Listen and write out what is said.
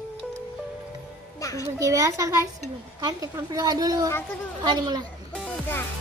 Seperti biasa guys, sebelum makan kita berdoa dulu. Mari mulai.